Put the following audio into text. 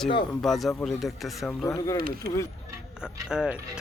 বাজা পরে দেখতেছি আমরা।